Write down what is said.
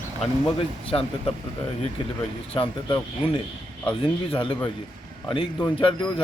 आणि मगच शांतता हे केले पाहिजे. शांतता होऊ नये, अजून बी झालं पाहिजे. आणि एक 2-4 दिवस.